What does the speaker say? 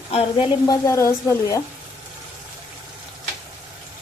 अर्ध्या लिंबाचा रस घालूया.